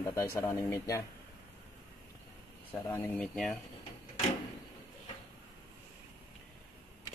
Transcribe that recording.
Punta tayo sa running mate niya. Sa running mate niya.